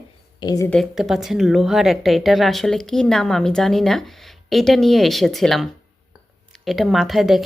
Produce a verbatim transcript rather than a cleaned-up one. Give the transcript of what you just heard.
এই যে দেখতে পাচ্ছেন লোহার একটা, এটার আসলে কি নাম আমি জানি না, এটা নিয়ে এসেছিলাম। এটা মাথায় দেখে।